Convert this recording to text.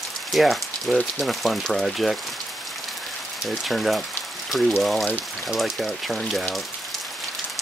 Yeah, but it's been a fun project. It turned out pretty well. I like how it turned out.